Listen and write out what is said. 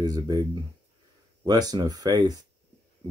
Is a big lesson of faith.